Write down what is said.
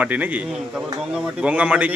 মাটি নাকি? তারপর গঙ্গামাটি। গঙ্গামাটি।